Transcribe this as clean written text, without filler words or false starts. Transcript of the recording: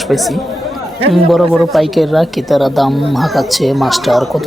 পাইছি। বড় বড় পাইকাররা ক্রেতারা দাম হাঁকাচ্ছে মাছটার কত।